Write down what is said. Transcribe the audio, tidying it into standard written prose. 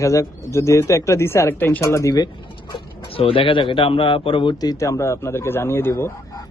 দেখা যাক, যদি যেহেতু একটা দিছে আরেকটা ইনশাল্লাহ দিবে। সো দেখা যাক, এটা আমরা পরবর্তীতে আমরা আপনাদেরকে জানিয়ে দিব।